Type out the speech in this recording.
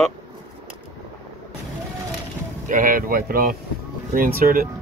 Go ahead, wipe it off, reinsert it.